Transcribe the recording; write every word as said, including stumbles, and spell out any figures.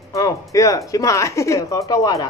อ้าวเฮียชิบหายเขาตวัดอ่ะ